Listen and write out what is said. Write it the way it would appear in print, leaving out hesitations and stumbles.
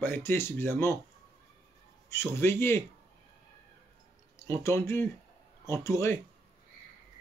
Pas été suffisamment surveillé, entendu, entouré.